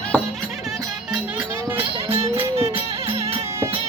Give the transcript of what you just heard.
ஐயோ சாமி.